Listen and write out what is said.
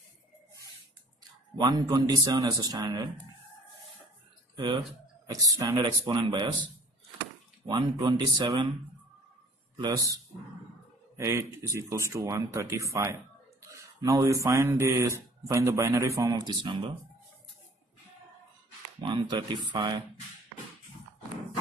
127 as a standard, here standard exponent bias. 127 plus 8 is equals to 135. Now we find the binary form of this number. 135.